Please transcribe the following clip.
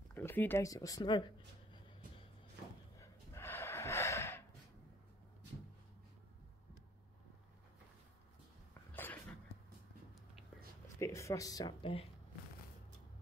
In a few days it will snow. There's a bit of frost out there.